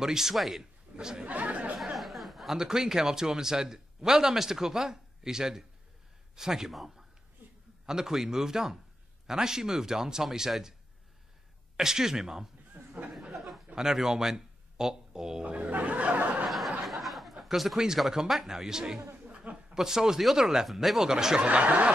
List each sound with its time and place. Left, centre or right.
0.0 s speech: centre
0.9 s chatter: right
2.0 s a sound: centre
2.5 s speech: centre
7.8 s speech: centre
11.7 s speech: centre
12.8 s a sound: right
13.7 s speech: centre
15.4 s speech: right
15.7 s a sound: right
16.4 s a sound: centre
18.2 s speech: centre
21.4 s speech: right